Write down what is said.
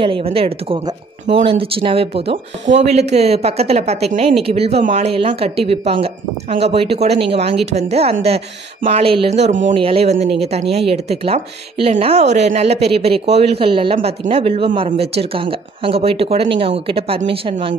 இலையை வந்து எடுத்துக்கோங்க. 3 இருந்துச்சுன்னாவே போதும். கோவிலுக்கு பக்கத்தில் பார்த்தீங்கன்னா இன்றைக்கி வில்வ மாலையெல்லாம் கட்டி விற்பாங்க. அங்கே போயிட்டு கூட நீங்கள் வாங்கிட்டு வந்து அந்த மாலையிலேருந்து ஒரு 3 இலை வந்து நீங்கள் தனியாக எடுத்துக்கலாம். இல்லைன்னா ஒரு நல்ல பெரிய பெரிய கோவில்கள்லாம் பார்த்திங்கன்னா வில்வ மரம் வச்சுருக்காங்க. அங்கே போயிட்டு கூட நீங்கள் அவங்கக்கிட்ட பர்மிஷன் வாங்கி.